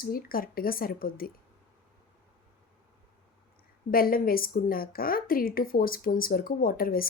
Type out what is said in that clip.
Sweet కరెక్ట్గా సరిపోద్ది. బెల్లం వేసుకున్నాక 3 to 4 spoons వరకు వాటర్.